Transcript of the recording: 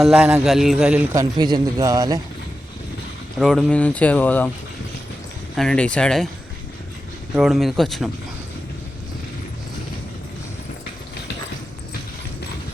మళ్ళీ ఆయన గల్లీలు గల్లీలు కన్ఫ్యూజ్ ఎందుకు కావాలి, రోడ్డు మీద నుంచే పోదాం అని డిసైడ్ అయ్యి రోడ్డు మీదకి వచ్చినాం.